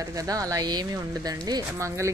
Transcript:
కదా, అలా ఏమీ ఉండదండి. మంగళ.